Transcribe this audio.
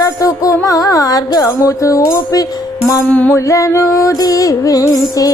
బ్రతుకు మార్గము చూపి మమ్ములను దీవించి.